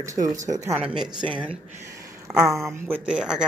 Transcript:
Too, to kind of mix in with it. I got